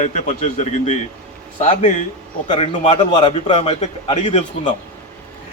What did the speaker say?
అయితే పర్చేస్ జరిగింది. సార్ని ఒక రెండు మాటలు వారి అభిప్రాయం అయితే అడిగి తెలుసుకుందాం.